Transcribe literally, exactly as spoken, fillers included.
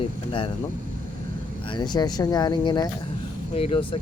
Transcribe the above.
ഇരിപ്പുണ്ടായിരുന്നു. അതിനുശേഷം ഞാനിങ്ങനെ വീഡിയോസൊക്കെ.